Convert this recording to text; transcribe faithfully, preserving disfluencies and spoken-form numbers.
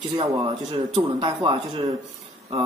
就是要我就是助人带货啊，就是。呃。